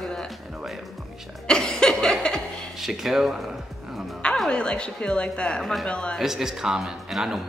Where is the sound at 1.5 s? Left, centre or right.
Centre.